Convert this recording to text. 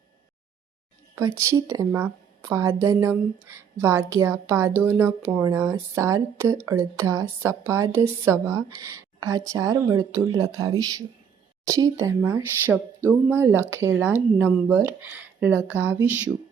પછી તેમાં પાદનમ વાગ્યા, પાદોન પોણા, સાર્ધ અડધા, સપાદ સવા, આ ચાર વર્તુળ લગાવીશું. પછી તેમાં શબ્દોમાં લખેલા નંબર લગાવીશું.